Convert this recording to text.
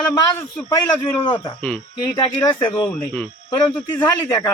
माझा पहिलाच विरोध होता की ही टाकी रस्त्यात होऊ नये, परंतु ती झाली त्या काळात.